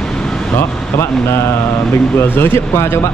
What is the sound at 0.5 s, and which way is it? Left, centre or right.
Speech, left.